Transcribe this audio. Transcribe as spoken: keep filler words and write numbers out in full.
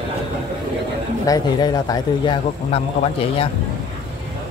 Đây thì đây là tại tư gia của cậu Năm cô bác anh chị nha.